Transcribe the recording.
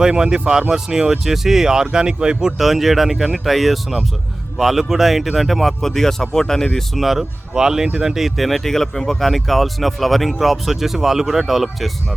మంది ఫార్మర్స్ని వచ్చేసి ఆర్గానిక్ వైపు టర్న్ చేయడానికని ట్రై చేస్తున్నాం సార్. వాళ్ళు కూడా ఏంటిదంటే మాకు కొద్దిగా సపోర్ట్ అనేది ఇస్తున్నారు. వాళ్ళు ఏంటిదంటే ఈ తేనెటీగల పెంపకానికి కావాల్సిన ఫ్లవరింగ్ క్రాప్స్ వచ్చేసి వాళ్ళు కూడా డెవలప్ చేస్తున్నారు.